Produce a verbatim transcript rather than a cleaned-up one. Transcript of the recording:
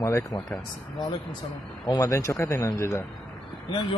Алейкум, ака. Ва алайкум салом. Омаден, чо карден анҷода? Инам.